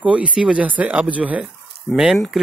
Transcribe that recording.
को इसी वजह से अब जो है मेन।